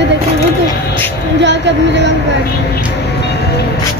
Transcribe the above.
देखो वो तो जाके अपनी जगह पे बैठ गए।